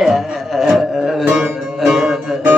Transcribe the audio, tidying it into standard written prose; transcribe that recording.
(no speech)